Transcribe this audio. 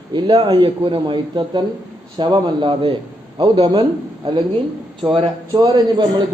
ഇല്ല അയ്യക്കൂന മൈത്തത്തൻ, ശവമല്ലാതെ, ഔ ദമൻ, അല്ലെങ്കിൽ ചോര. ചോര ഇനിയിപ്പോൾ നമ്മൾ